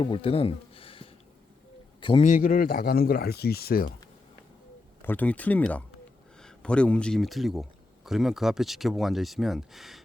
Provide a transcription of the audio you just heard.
볼 때는 교미를 나가는 걸 알 수 있어요. 벌통이 틀립니다. 벌의 움직임이 틀리고, 그러면 그 앞에 지켜보고 앉아 있으면.